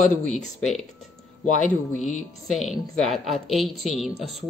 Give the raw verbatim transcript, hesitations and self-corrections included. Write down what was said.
What do we expect? Why do we think that at eighteen a